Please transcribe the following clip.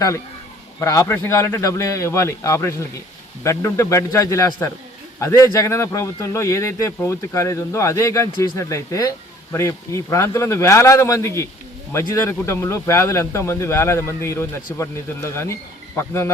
మరి ఆపరేషన్ కావాలంటే డబ్బులు ఇవ్వాలి ఆపరేషన్లకి, బెడ్ ఉంటే బెడ్ ఛార్జీలు వేస్తారు. అదే జగనన్న ప్రభుత్వంలో ఏదైతే ప్రభుత్వ కాలేజీ ఉందో అదే కానీ చేసినట్లయితే మరి ఈ ప్రాంతంలో వేలాది మందికి మధ్యతరగతి కుటుంబంలో పేదలు ఎంతోమంది వేలాది మంది ఈరోజు నర్సీపట్నం నిధుల్లో కానీ పక్కన.